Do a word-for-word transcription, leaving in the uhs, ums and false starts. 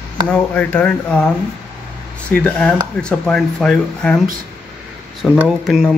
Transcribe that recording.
Now I turned on, see the amp, it's a zero point five amps. So now pin number.